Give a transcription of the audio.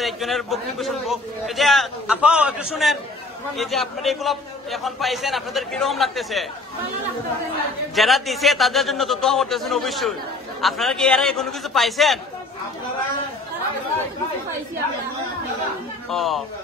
একজনের বক্তব্য শুনবো। এই যে আপাও একটু শুনেন, এই যে আপনারা এগুলো এখন পাইছেন, আপনাদের কিরকম লাগতেছে? যারা দিছে তাদের জন্য তো দোয়া করতেছেন অবশ্যই। আপনারা কি এর আগে কোনো কিছু পাইছেন? ও।